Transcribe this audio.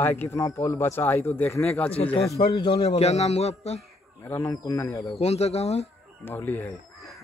है, कितना पोल बचा है, तो देखने का चीज है। ट्रांसफर भी जाने वाला। क्या नाम हुआ आपका? मेरा नाम कुंदन यादव। कौन सा गांव है? महुली है।